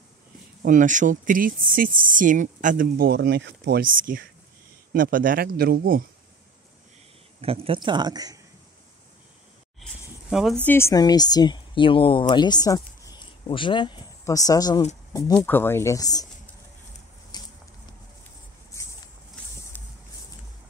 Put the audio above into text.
Он нашел 37 отборных польских на подарок другу. Как-то так. А вот здесь, на месте елового леса, уже посажен буковый лес.